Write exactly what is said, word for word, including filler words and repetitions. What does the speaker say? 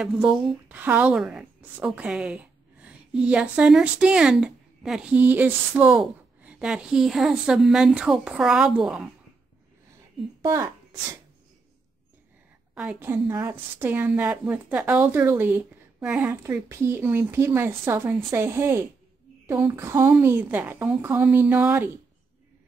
Have low tolerance, okay? Yes, I understand that he is slow, that he has a mental problem. But I cannot stand that with the elderly, where I have to repeat and repeat myself and say, hey, don't call me that. Don't call me naughty.